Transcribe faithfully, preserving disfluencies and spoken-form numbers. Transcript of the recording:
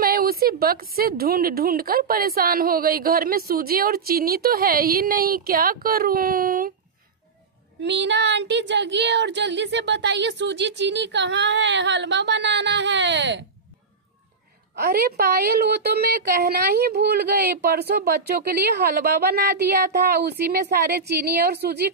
मैं उसी वक्त से ढूंढ ढूंढ कर परेशान हो गई। घर में सूजी और चीनी तो है ही नहीं, क्या करूं? मीना आंटी जगिए और जल्दी से बताइए सूजी चीनी कहाँ है, हलवा बनाना है। अरे पायल, वो तो मैं कहना ही भूल गई। परसों बच्चों के लिए हलवा बना दिया था, उसी में सारे चीनी और सूजी।